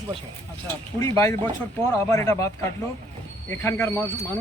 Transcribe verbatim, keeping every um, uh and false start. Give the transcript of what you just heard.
আচ্ছা, কুড়ি বাইশ বছর পর আবার এটা বাঁধ কাটলো এখানকার মানুষ।